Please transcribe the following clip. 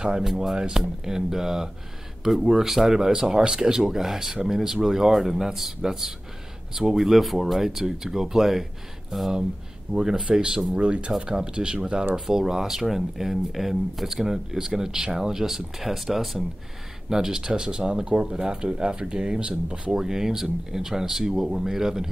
Timing wise, but we're excited about it. It's a hard schedule, guys. I mean, it's really hard, and that's what we live for, right? To go play. We're going to face some really tough competition without our full roster, and it's gonna challenge us and test us, and not just test us on the court, but after games and before games, and trying to see what we're made of and who.